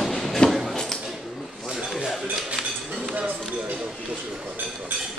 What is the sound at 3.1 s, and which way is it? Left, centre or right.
Music, right.